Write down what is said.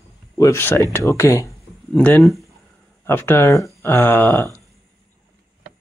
Website. Okay, then after.